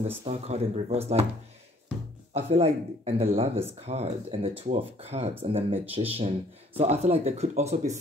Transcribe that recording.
The Star card in reverse, like, I feel like, and the Lovers card and the Two of Cups and the Magician. So I feel like there could also be